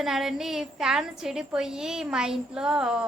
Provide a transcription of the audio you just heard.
నాడండి fan చెడిపోయి మా ఇంట్లో.